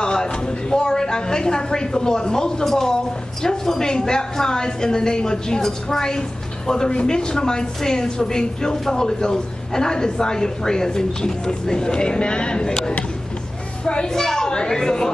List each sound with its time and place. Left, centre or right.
0.0 s a woman's voice: centre
14.1 s speech: centre